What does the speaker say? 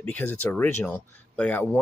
Because it's original, but I got one.